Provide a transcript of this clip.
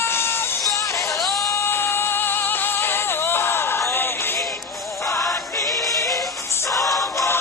Anybody at all. Find me someone.